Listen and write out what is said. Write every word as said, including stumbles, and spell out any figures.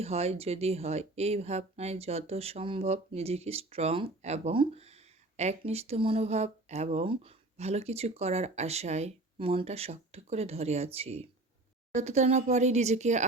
হয় যদি হয়, এই ভাবনায় যত সম্ভব নিজেকে স্ট্রং এবং একনিষ্ঠ মনোভাব এবং ভালো কিছু করার আশায় মনটা শক্ত করে ধরে আছি। যতটা না পারি নিজেকে।